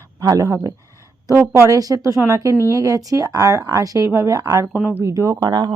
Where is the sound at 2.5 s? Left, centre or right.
Left.